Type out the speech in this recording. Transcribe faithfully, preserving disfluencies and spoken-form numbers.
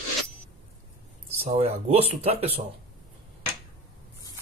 Sal é a gosto, tá, pessoal?